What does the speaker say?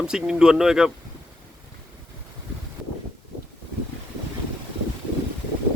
ำซิ่งดินด่วนด้วยครับ